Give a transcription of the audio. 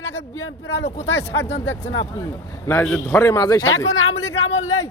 এখন বিএনপির আলো কোথায় সার্জন দেখছেন আপনি? না, এই যে ধরে মাঝে সাঝে। এখন আওয়ামী লীগ আমল নেই।